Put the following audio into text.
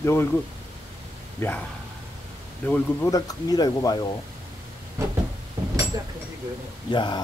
내 얼굴, 야, 내 얼굴보다 큽니다. 이거 봐요. 진짜 크지, 그러네. 야.